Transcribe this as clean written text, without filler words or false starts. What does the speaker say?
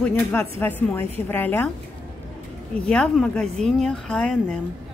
Сегодня 28 февраля. Я в магазине H&M.